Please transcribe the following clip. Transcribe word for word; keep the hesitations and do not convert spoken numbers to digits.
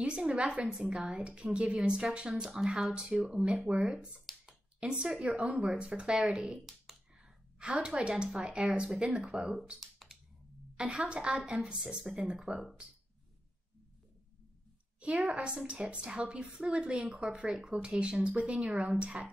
Using the referencing guide can give you instructions on how to omit words, insert your own words for clarity, how to identify errors within the quote, and how to add emphasis within the quote. Here are some tips to help you fluidly incorporate quotations within your own text.